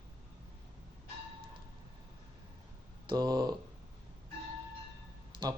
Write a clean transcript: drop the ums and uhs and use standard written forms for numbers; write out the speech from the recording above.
তো।